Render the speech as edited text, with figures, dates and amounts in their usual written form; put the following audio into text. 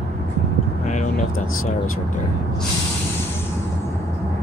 I don't know if that's Cyrus right there.